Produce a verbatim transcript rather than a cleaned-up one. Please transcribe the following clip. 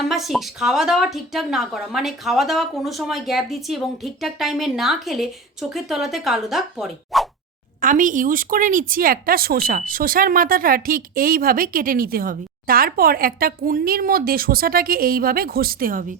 Number six, খাওয়া দাওয়া ঠিকঠাক না করা, মানে খাওয়া দাওয়া কোনো সময় গ্যাপ দিচ্ছি এবং ঠিকঠাক টাইমে না খেলে চোখের তলাতে কালো দাগ পড়ে। আমি ইউজ করে নিচ্ছি একটা শসা। শসার মাথাটা ঠিক এইভাবে কেটে নিতে হবে। তারপর একটা কুন্নির মধ্যে শসাটাকে এইভাবে ঘষতে হবে।